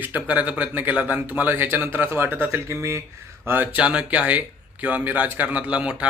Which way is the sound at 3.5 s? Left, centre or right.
Right.